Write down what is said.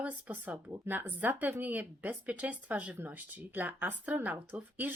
Sposobu na zapewnienie bezpieczeństwa żywności dla astronautów i